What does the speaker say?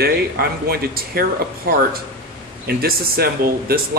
Today I'm going to tear apart and disassemble this